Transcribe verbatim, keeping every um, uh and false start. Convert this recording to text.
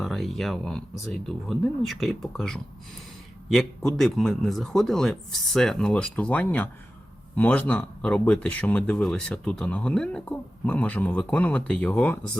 Зараз я вам зайду в годинничка і покажу. Як куди б ми не заходили, все налаштування можна робити, що ми дивилися тут на годиннику, ми можемо виконувати його з.